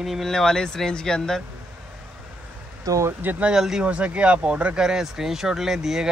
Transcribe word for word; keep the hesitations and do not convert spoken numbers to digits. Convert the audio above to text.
नहीं मिलने वाले इस रेंज के अंदर। तो जितना जल्दी हो सके आप ऑर्डर करें, स्क्रीनशॉट लें, दिए गए।